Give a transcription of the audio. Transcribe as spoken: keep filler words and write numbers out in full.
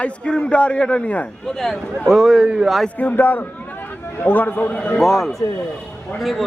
আইসক্রিমটা আর এটা নিয়ে আয়, ওই ওই আইসক্রিমটা আর ওখানে সব বল। কি?